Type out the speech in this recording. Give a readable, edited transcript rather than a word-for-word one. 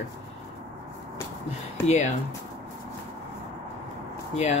Yeah. Yeah.